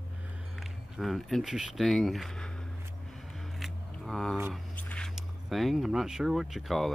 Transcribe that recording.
An interesting thing. I'm not sure what you call